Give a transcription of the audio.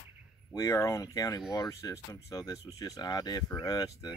We are on a county water system, so this was just an idea for us to